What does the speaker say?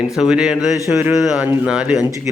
സൗകര്യം ഏകദേശം ഒരു 4-5.